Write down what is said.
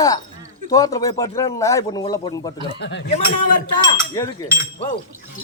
தோட்டத்துல போய் படுத்துக்கிறேன், நாய் பொண்ணு உள்ள பொண்ணு படுத்துக்கிறேன். ஏம்மா, நான் வரட்டா? எதுக்கு? ஓ.